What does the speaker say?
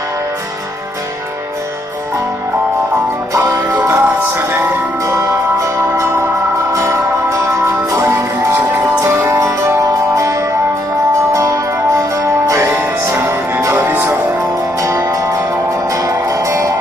Luego pasa lengua, bésame el horizonte.